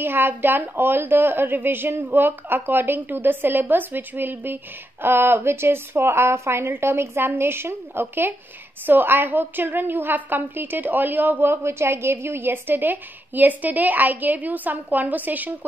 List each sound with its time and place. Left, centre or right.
0.0 s a woman's voice: right
11.6 s a woman's voice: right